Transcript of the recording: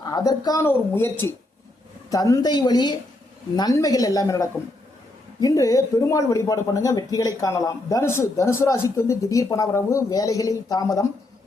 அதற்கான ஒரு முயற்சி, தந்தை வழி நன்மைகள் எல்லாமே நடக்கும். இன்று பெருமாள் வழிபாடு பண்ணுங்க, வெற்றிகளை காணலாம். தனுசு ராசிக்கு வந்து திடீர் பணவரவு, வேலைகளில் தாமதம்.